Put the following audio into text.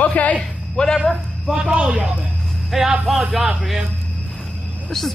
Okay, whatever. Fuck all of y'all then. Hey, I apologize for him. This is